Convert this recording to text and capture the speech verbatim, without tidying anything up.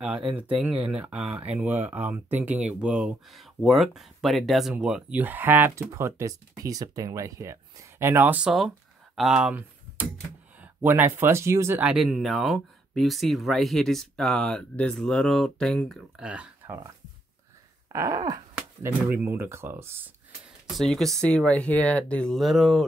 uh, in the thing, and uh, and we're um, thinking it will work, but it doesn't work. You have to put this piece of thing right here. And also, um, when I first used it, I didn't know, but you see right here, this uh, this little thing. Uh, hold on. Ah, let me remove the clothes. So you can see right here the little